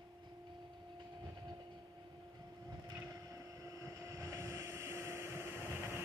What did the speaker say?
(no speech)